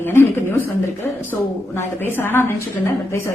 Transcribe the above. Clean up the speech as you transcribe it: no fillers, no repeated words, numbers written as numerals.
எனக்கு நியூஸ் வந்திருக்கு. ஸோ நான் இதை பேச வேணாம்னு நினைச்சிட்டு இருந்தேன், பட் பேச.